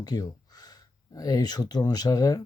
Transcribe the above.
Q. এই সূত্র অনুসারে।